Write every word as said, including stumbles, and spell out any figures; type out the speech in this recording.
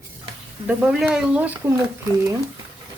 Добавляю ложку муки.